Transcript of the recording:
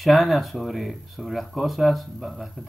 Llana sobre las cosas, bastante.